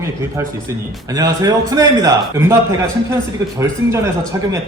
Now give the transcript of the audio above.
구입할 수 있으니. 안녕하세요, 쿠네입니다. 음바페가 챔피언스리그 결승전에서 착용했던